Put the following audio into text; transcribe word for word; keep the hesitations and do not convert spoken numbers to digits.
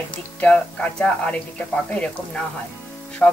একদিকটা কাঁচা আর একদিকটা পাকা এরকম না হয়। সব।